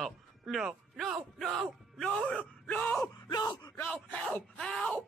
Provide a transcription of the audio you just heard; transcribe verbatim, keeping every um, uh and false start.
No, no, no, no, no, no, no, no, help, help!